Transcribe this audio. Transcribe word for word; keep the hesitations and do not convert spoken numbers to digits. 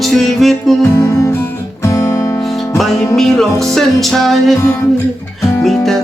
ชีวิต ไม่มีหรอกเส้นชัย มีแต่